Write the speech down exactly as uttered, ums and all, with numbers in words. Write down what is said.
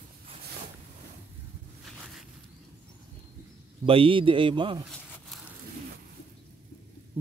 Bayi di ay ma.